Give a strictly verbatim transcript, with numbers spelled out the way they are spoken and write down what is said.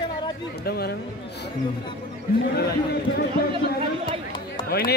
कोई नहीं।